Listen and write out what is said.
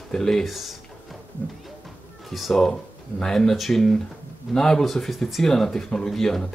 Teles, ki so na en način najbolj sofisticirana tehnologija na